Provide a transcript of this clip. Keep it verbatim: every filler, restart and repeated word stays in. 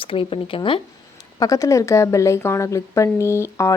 Subscribe பண்ணிக்கோங்க. பக்கத்தில் இருக்க பெல் ஐக்கானை கிளிக் பண்ணி ஆல்.